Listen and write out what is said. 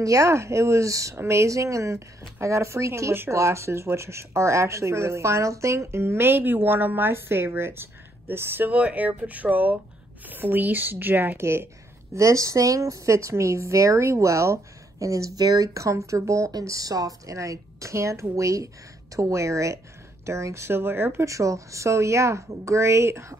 Yeah, it was amazing, and I got a free t-shirt. Glasses, which are actually really the final thing, and maybe one of my favorites, the Civil Air Patrol fleece jacket. This thing fits me very well and is very comfortable and soft, and I can't wait to wear it during Civil Air Patrol. So yeah, great.